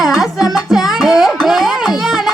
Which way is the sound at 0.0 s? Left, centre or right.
Centre.